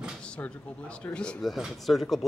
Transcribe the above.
Surgical blisters. The surgical